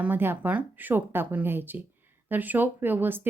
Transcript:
मध्ये आपण शोप टाकून घ्यायची. तर शोप व्यवस्थित.